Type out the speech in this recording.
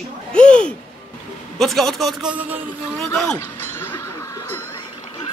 Let's go, let's go, let's go, go, go, go, go, go.